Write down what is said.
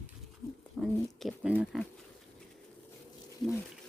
วันนี้เก็บแล้วนะคะ มา